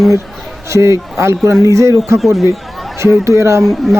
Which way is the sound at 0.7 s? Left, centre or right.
Right.